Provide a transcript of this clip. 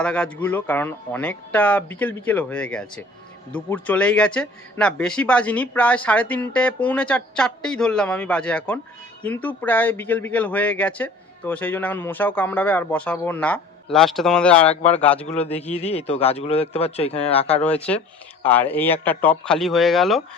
গাছগুলো, কারণ অনেকটা বিকেল বিকেল হয়ে গেছে, দুপুর চলেই গেছে, না বেশি বাজিনি, প্রায় 3:30 3:45 4টেই ধরলাম আমি বাজে এখন, কিন্তু প্রায় বিকেল বিকেল হয়ে গেছে। তো সেই জন্য এখন মশাও কামড়াবে, আর বসাবো না। লাস্টে তোমাদের আর একবার গাছগুলো দেখিয়ে দিই। এই তো গাছগুলো দেখতে পাচ্ছ এখানে রাখা রয়েছে, আর এই একটা টব খালি হয়ে গেল।